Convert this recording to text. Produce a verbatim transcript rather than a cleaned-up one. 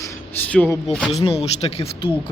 З цього боку знову ж таки втулка.